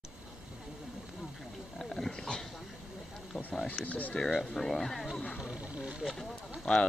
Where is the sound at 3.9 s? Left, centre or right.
Left.